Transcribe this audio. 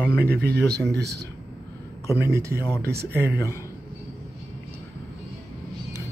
Many videos in this community or this area.